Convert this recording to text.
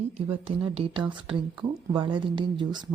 ಇವತ್ತಿನ detox drink ಬಾಳೆದಿಂಡಿನ juice.